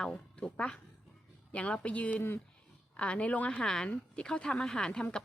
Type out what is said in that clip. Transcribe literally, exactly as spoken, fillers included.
ถูกปะ อย่างเราไปยืน ในโรงอาหารที่เขาทำอาหารทำกับ